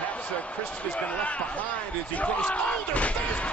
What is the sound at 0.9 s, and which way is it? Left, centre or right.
Speech, left.